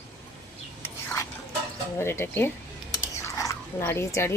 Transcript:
এবার এটাকে নাড়িয়ে চাড়িয়ে।